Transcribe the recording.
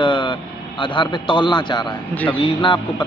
आधार पे तौलना चाह रहा है। तभी ना आपको।